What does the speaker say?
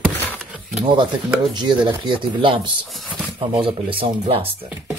Nuova tecnologia della Creative Labs, famosa per le Sound Blaster.